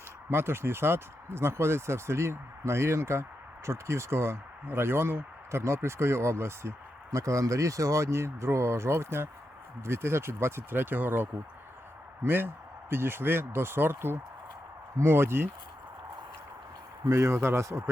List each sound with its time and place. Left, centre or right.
0.3 s speech: right
17.1 s speech: right